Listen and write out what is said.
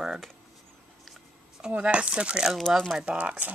Oh, that is so pretty. I love my box. Oh